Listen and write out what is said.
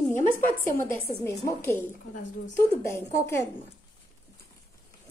Mas pode ser uma dessas mesmo, ok. Qual das duas? Tudo bem, qualquer uma.